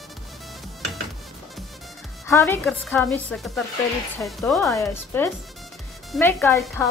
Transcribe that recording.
Հավի կրծքամիսը կտրտելուց հետո, այ այսպես, մեկ այլ։